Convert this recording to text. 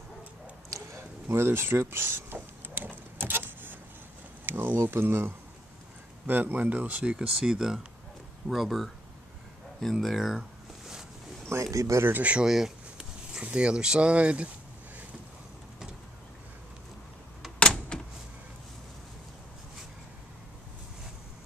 Weather strips. I'll open the vent window so you can see the rubber in there. Might be better to show you from the other side.